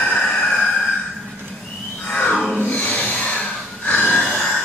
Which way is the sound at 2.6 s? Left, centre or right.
Left.